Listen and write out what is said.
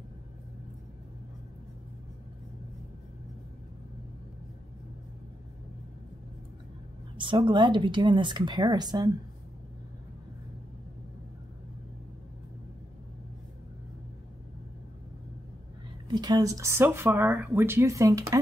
I'm so glad to be doing this comparison. Because so far, would you think